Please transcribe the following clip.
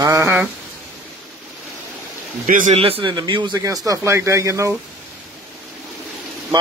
Busy listening to music and stuff like that, you know. My